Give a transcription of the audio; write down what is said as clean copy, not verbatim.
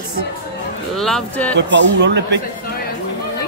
Loved it.